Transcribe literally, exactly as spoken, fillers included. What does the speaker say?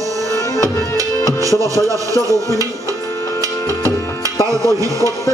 ষোড়শয়শ্চ গোপিনী তার দৈহিক করতে।